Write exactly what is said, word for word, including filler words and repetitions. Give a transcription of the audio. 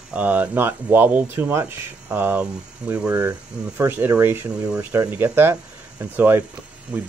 uh, not wobble too much. Um, we were, in the first iteration, we were starting to get that, and so I we